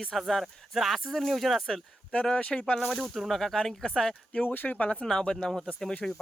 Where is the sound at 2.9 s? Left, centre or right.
Centre.